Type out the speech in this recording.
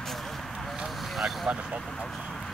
Hij komt bijna pad.